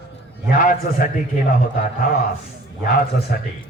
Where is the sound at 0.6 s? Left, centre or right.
Left.